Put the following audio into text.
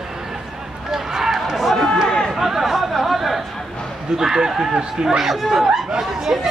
Do the goalkeeper ski?